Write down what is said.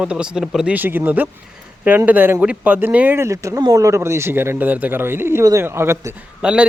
പ്രസവത്തിന് പ്രതീക്ഷിക്കുന്നത് രണ്ട് നേരം കൂടി 17 ലിറ്ററിന് മുകളിലോട്ട് പ്രതീക്ഷിക്കാം. രണ്ട് നേരത്തെ കറവയിൽ 20 അകത്ത് നല്ല.